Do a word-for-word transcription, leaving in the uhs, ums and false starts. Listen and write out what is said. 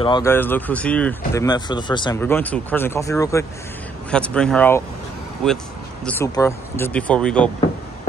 All guys, look who's here. They met for the first time. We're going to Cars and Coffee real quick. We had to bring her out with the Supra just before we go.